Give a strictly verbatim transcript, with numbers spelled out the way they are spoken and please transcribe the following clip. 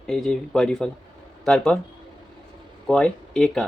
এই যে কয় রিফালা, তারপর কয় একার।